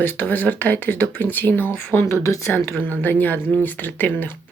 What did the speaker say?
Ви звертаєтесь до пенсійного фонду, до Центру надання адміністративних